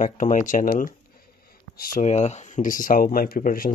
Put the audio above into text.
Back to my channel. So yeah, this is how my preparation.